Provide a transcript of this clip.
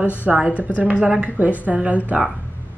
Site, potremmo usare anche questa in realtà.